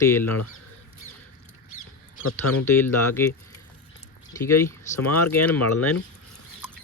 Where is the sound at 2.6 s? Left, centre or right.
Centre.